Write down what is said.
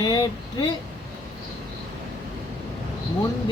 நேற்று.